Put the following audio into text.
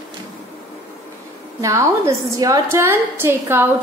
Now this is your turn. Take out